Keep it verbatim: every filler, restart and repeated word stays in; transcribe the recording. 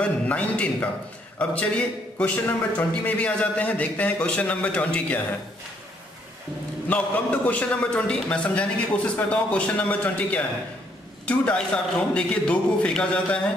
Nineteen का। अब चलिए question number twenty में भी आ जाते हैं, देखते हैं question number twenty क्या है। Now come to question number twenty, मैं समझाने की कोशिश करता हूं question number twenty क्या है। Two dice are thrown, देखिए दो को फेंका जाता है।